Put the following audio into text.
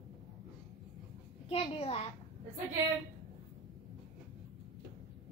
You can't do that. Yes, I can.